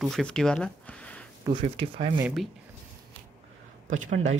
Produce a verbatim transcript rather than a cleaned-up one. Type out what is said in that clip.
To fifty वाला, to fifty five में भी पचपन ढाई।